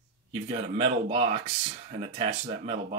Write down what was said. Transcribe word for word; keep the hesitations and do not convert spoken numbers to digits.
You've got a metal box, and attached to that metal box,